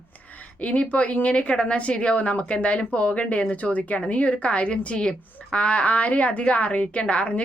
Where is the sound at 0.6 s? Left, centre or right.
Left.